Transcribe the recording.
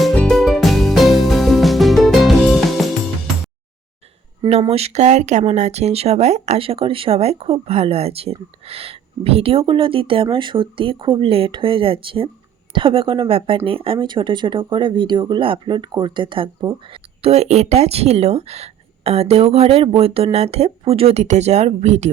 নমস্কার, কেমন আছেন সবাই? আশা করি সবাই খুব ভালো আছেন। ভিডিওগুলো দিতে আমার সত্যি খুব লেট হয়ে যাচ্ছে, তবে কোনো ব্যাপার নেই, আমি ছোট ছোট করে ভিডিওগুলো আপলোড করতে থাকবো। তো এটা ছিল দেওঘরের বৈদ্যনাথে পুজো দিতে যাওয়ার ভিডিও।